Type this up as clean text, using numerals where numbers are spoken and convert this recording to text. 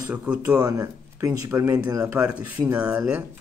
Nostro cotone principalmente nella parte finale.